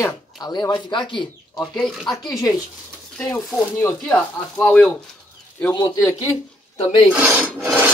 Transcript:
A lenha vai ficar aqui, ok? Aqui, gente, tem o forninho aqui, ó, a qual eu montei aqui também.